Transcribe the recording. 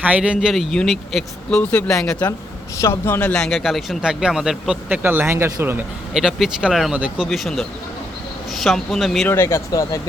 High রেঞ্জের unique exclusive lehenga চান, সব ধরনের লেহেঙ্গার কালেকশন থাকবে আমাদের প্রত্যেকটা লেহেঙ্গার শোরুমে। এটা পিচ কালারের মধ্যে খুবই সুন্দর, সম্পূর্ণ মিররে কাজ করা থাকবে।